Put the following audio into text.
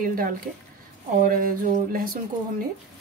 तेल डाल के, और जो लहसुन को हमने